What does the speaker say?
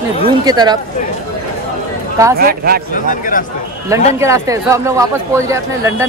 Room की तरफ। कहाँ से? घाट लंदन के रास्ते। लंदन के रास्ते। तो हम लोग वापस पहुंच गए अपने लंदन।